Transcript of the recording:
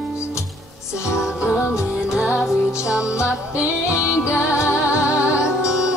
So how come when I reach out my finger?